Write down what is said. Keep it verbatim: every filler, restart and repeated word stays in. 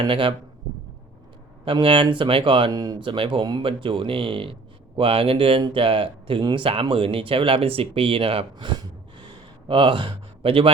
นะครับ ทำงานสมัยก่อนสมัยผมบรรจุนี่กว่าเงินเดือนจะถึง สามหมื่น นี่ใช้เวลาเป็น สิบ ปีนะครับ ก็ปัจจุบัน